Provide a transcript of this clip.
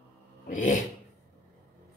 إيه.